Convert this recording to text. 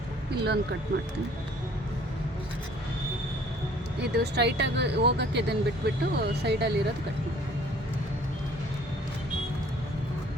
ಇಲ್ಲೊಂದು ಕಟ್ ಮಾಡ್ತೀನಿ. ಇದು ಸ್ಟ್ರೈಟಾಗಿ ಹೋಗೋಕ್ಕೆ ಇದನ್ನು ಬಿಟ್ಬಿಟ್ಟು ಸೈಡಲ್ಲಿರೋದು ಕಟ್ ಮಾಡ್ತೀನಿ.